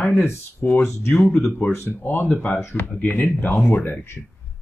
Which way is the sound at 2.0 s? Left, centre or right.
Left.